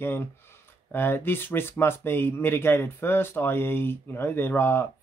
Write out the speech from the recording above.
Again, this risk must be mitigated first, i.e., you know, there are